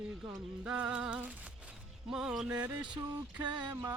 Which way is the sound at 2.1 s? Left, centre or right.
Centre.